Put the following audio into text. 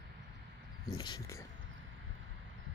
Мексика.